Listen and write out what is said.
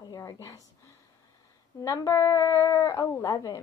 Here, I guess. Number 11.